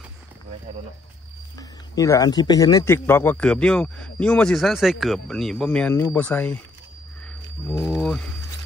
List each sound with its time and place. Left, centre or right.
1.6 s a man's voice: centre
7.7 s a man's voice: centre